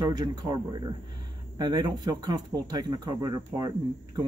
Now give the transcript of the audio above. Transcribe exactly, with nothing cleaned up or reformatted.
Trojan carburetor, and they don't feel comfortable taking the carburetor apart and going.